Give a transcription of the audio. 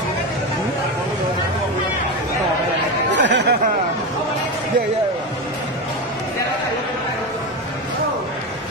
Yeah.